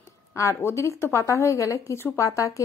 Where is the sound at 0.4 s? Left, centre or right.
Left.